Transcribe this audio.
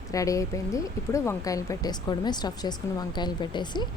Ready అయిపోయింది. ఇప్పుడు వంకాయలు పెట్టేసుకోవడమే. స్టఫ్ చేసుకున్న వంకాయలు పెట్టేసి.